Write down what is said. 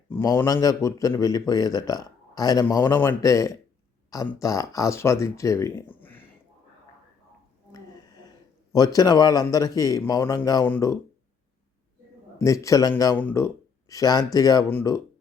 మౌనంగా కూర్చొని వెళ్ళిపోయేదట. ఆయన మౌనం అంటే అంత ఆస్వాదించేవి. వచ్చిన వాళ్ళందరికీ మౌనంగా ఉండు, నిశ్చలంగా ఉండు, శాంతిగా ఉండు.